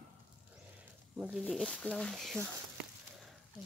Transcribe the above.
Maliliit lang siya.